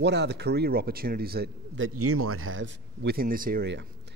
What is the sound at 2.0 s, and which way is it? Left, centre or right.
Speech, right.